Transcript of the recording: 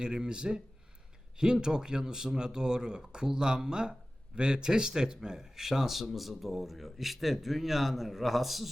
Hint Okyanusu'na doğru kullanma ve test etme şansımızı doğuruyor. İşte dünyanın rahatsız